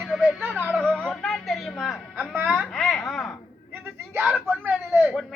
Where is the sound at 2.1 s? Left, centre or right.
Right.